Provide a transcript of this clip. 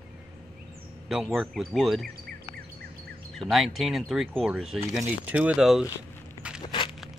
Don't work with wood. So 19 3/4. So you're going to need two of those.